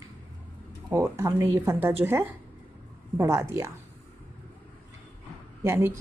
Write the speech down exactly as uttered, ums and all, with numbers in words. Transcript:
और हमने ये फंदा जो है बढ़ा दिया, यानी कि।